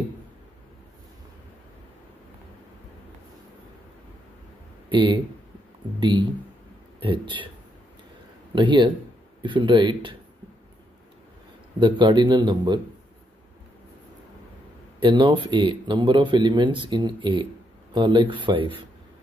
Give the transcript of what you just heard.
A, D, H. Now here if you write the cardinal number, n of A, number of elements in A are like 5.